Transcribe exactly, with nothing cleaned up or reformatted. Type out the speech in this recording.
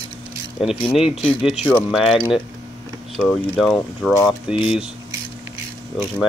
And if you need to, get you a magnet so you don't drop these. Those